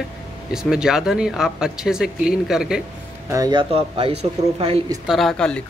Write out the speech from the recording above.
इसमें ज़्यादा नहीं, आप अच्छे से क्लीन करके या तो आप आइसोप्रोपाइल इस तरह का।